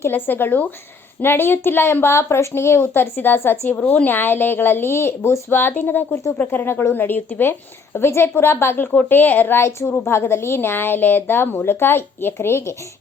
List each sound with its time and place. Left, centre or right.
0.0 s a woman's voice: left